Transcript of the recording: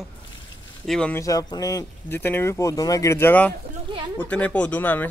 ये हमेशा अपने जितने भी पौधों में गिर जाएगा उतने पौधों में हमें।